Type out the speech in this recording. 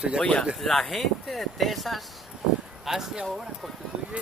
Oiga, la gente de Texas hace ahora constituye.